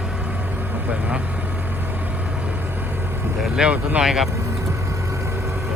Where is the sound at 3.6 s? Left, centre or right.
Centre.